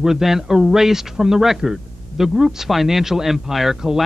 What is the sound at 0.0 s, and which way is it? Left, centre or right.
Speech, centre.